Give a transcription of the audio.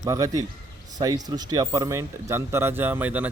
भागातील साई सृष्टी अपार्टमेंट जाणता राजा मैदानाच्या.